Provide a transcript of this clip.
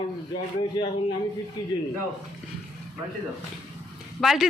জল রয়েছে এখন আমি কি জন্য? দাও, বালতি দাও। বালতি।